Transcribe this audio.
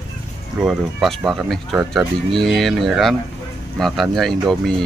Waduh, pas banget nih cuaca dingin ya kan. Makannya Indomie.